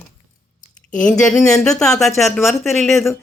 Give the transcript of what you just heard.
ఏం జరిగిందంటో తాతాచార్యుల వారికి తెలియలేదు.